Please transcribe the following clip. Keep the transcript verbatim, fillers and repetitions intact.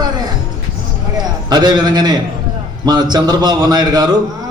అదేవిధంగానే మన చంద్రబాబు నాయుడు గారు.